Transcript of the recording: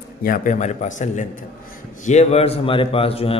यहाँ पे हमारे पास है लेंथन। ये वर्ड्स हमारे पास जो हैं।